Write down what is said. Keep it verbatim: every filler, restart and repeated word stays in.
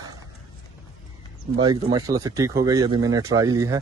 Bike तो माशाल्लाह से ठीक हो गई, अभी मैंने ट्राई ली है।